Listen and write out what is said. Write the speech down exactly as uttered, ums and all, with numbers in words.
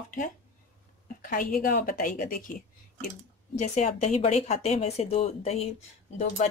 है, खाइएगा और बताइएगा। देखिए ये जैसे आप दही बड़े खाते हैं वैसे दो दही दो।